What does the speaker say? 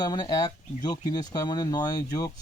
মানে 1 যোগ 3 স্কোয়ার মানে 9 যোগ।